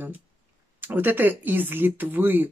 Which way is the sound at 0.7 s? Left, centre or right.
Right.